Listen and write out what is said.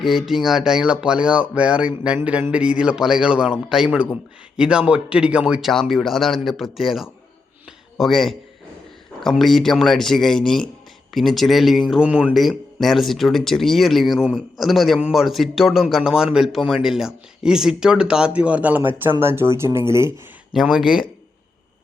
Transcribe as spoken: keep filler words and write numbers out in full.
ഗേറ്റിങ് ആയിട്ട് അതിനുള്ള പലക വേറെ രണ്ട് രണ്ട് രീതിയിലുള്ള പലകകൾ വേണം, ടൈം എടുക്കും. ഇതാകുമ്പോൾ ഒറ്റയടിക്ക് നമുക്ക് ചാമ്പി വിടാം. അതാണ് ഇതിന്റെ പ്രത്യേകത. ഓക്കെ, കംപ്ലീറ്റ് നമ്മൾ അടിച്ച് കഴിഞ്ഞ് പിന്നെ ചെറിയ ലിവിങ് റൂമുണ്ട്. നേരെ സിറ്റൗട്ടും ചെറിയൊരു ലിവിങ് റൂം, അത് മതി. എമ്പാട് സിറ്റൗട്ടും കണ്ടമാനം വലിപ്പം വേണ്ടിയില്ല. ഈ സിറ്റൗട്ട് താത്തി വാർത്താനുള്ള മെച്ചം എന്താണെന്ന് ചോദിച്ചിട്ടുണ്ടെങ്കിൽ നമുക്ക്.